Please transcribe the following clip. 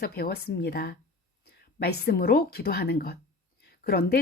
배웠습니다. 말씀으로 기도하는 것. 그런데